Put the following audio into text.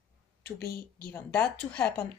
to be given, that to happen.